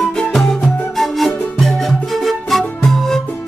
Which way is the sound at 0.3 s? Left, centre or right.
Centre.